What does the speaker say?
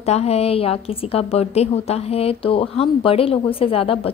है या किसी का बर्थडे होता है तो हम बड़े लोगों से ज़्यादा।